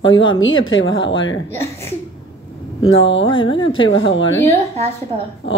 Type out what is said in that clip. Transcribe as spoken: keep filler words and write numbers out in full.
Oh, you want me to play with hot water? Yeah. No, I'm not gonna play with hot water. You have to.